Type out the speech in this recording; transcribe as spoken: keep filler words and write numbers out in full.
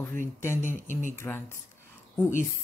Of intending immigrants who is.